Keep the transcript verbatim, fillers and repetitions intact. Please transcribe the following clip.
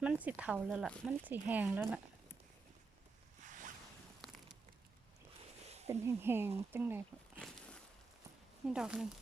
มันสิเถาแล้วล่ะ มันสิแห้งแล้วล่ะ เป็นแห้งๆจังได๋นี่ดอกหนึ่ง